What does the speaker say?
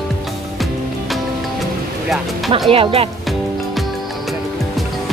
Udah. Mak, ya udah.